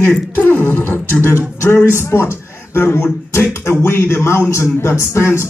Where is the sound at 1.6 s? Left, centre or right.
Left.